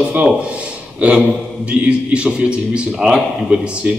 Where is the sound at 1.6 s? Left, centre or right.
Centre.